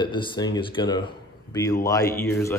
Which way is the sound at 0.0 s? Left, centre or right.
Centre.